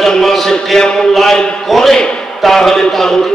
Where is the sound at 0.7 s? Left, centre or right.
Centre.